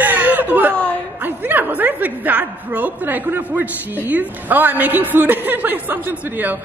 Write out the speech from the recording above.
Why? I think I was like that broke that I couldn't afford cheese. Oh, I'm making food in my assumptions video.